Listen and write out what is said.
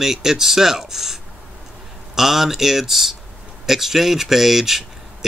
Itself, on its exchange page,